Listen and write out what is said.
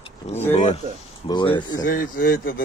Ну, бывает. За это.